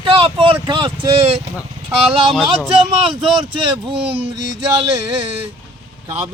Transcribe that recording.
কাপড় খাচ্ছে, থালা মাছে মাছ ধরছে ভুমরি জালে।